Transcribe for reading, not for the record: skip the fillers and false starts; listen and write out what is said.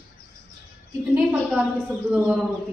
कितने प्रकार के शब्दों द्वारा होती?